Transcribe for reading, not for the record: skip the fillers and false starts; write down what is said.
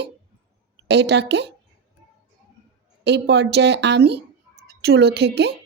এটাকে এই পর্যায়ে আমি চুলো থেকে।